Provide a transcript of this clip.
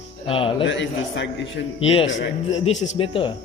Like That is the suggestion. Yes, right? This is better.